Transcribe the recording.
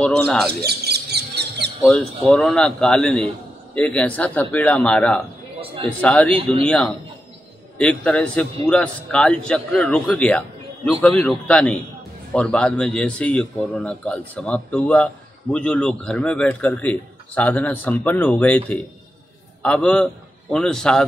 Corona आ गया और इस कोरोना काल ने एक ऐसा थपेड़ा मारा कि सारी दुनिया एक तरह से पूरा काल चक्र रुक गया, जो कभी रुकता नहीं। और बाद में जैसे ही ये कोरोना काल समाप्त हुआ, वो जो लोग घर में बैठ करके साधना संपन्न हो गए थे, अब उन साधना।